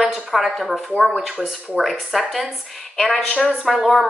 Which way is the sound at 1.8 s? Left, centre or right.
Centre.